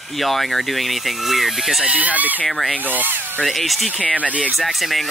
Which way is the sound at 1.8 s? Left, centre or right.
Right.